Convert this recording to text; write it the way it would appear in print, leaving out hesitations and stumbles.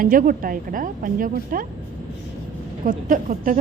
పంజాగుట్ట, ఇక్కడ పంజాగుట్ట కొత్తగా.